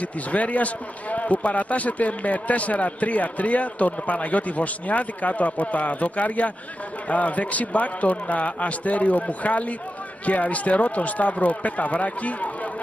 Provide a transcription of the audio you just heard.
Της Βέροιας, που παρατάσσεται με 4-3-3, τον Παναγιώτη Βοσνιάδη κάτω από τα δοκάρια, δεξί μπακ τον Αστέριο Μουχάλη και αριστερό τον Σταύρο Πεταβράκη.